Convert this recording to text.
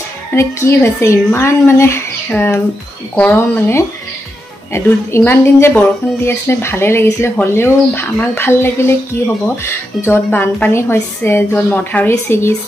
মানে কি হৈছে, ইমান মানে গৰম, মানে ইমান দিন যে বৰষুণ দি আছিলে ভালেই লাগিছিলে, হ'লেও আমাক ভাল লাগিলে কি হ'ব, য'ত বানপানী হৈছে, য'ত মথাউৰি ছিগিছে।